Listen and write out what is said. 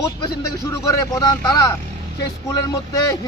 Booth president থেকে শুরু করে প্রধান, তারা সেই স্কুলের মধ্যে।